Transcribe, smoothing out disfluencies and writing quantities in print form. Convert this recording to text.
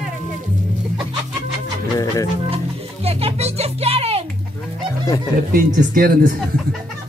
¿Qué pinches quieren? ¿Qué pinches quieren? Dice.